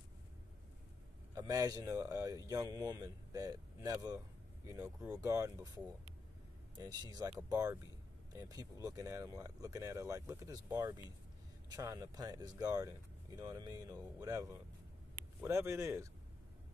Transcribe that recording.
Imagine a young woman that never, grew a garden before, and she's like a Barbie, and people looking at her like, look at this Barbie trying to plant this garden, you know what I mean? Or whatever it is.